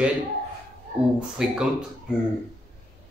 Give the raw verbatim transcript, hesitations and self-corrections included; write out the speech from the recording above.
Ou fréquentes pour